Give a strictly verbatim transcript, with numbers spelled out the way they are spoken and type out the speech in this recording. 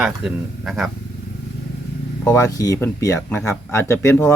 ขึ้นนะครับ เพราะว่าขี้เพิ่นเปียกนะครับ อาจจะเป็นเพราะว่า